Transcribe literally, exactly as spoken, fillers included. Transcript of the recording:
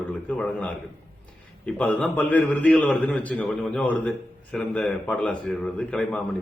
அவர்களுக்கு வழங்கினார்கள். இப்ப அதுதான் பல்வேறு விருதுகள் வருதுன்னு வச்சுங்க, கொஞ்சம் கொஞ்சம் வருது. சிறந்த பாடலாசிரியர் விருது, கலைமாமணி.